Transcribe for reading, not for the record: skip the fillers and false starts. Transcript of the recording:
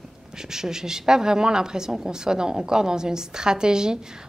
Je n'ai pas vraiment l'impression qu'on soit encore dans une stratégie.